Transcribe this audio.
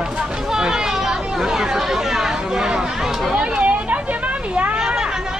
冇嘢，多謝媽咪啊！